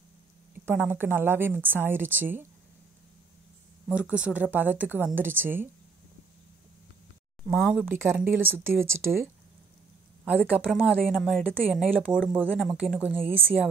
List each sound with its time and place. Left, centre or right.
0.7 s speech: centre
3.9 s speech: centre
7.4 s speech: centre